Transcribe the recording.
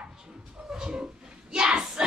Yes!